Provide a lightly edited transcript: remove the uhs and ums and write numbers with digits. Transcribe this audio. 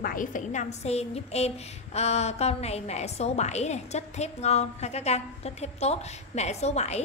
7,5 cm giúp em. Con này mã số 7 này, chất thép ngon ha các anh, chất thép tốt. Mã số 7.